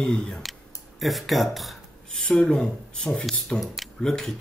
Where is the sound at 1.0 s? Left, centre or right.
Centre.